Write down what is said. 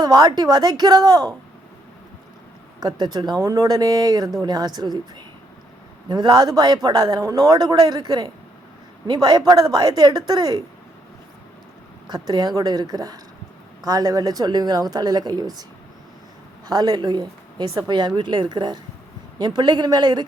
வாட்டி வதைக்கிறதோ, கர்த்தர் சொல்ல, நான் உன்னோடனே இருந்து உன்னை ஆசீர்வதிப்பேன். நீ முதலாவது பயப்படாத, நான் உன்னோடு கூட இருக்கிறேன். நீ பயப்படாத, பயத்தை எடுத்துரு. கர்த்தர் என் கூட இருக்கிறார். காலை வேளை சொல்லுவீங்களா அவங்க தலையில் கையை வச்சு? ஹல்லேலூயா. ஏசப்பா என் வீட்டில் இருக்கிறார், என் பிள்ளைகள் மேலே.